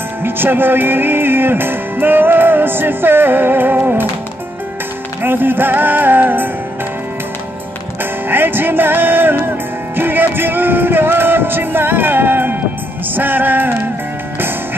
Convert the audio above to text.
미쳐 보일 모습도 모두 다 알지만 그게 두렵지만 사랑.